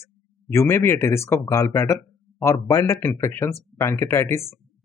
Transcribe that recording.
You may be at a risk of gallbladder or bile duct infections, pancreatitis.